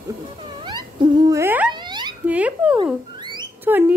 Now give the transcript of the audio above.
ए पो छोनी।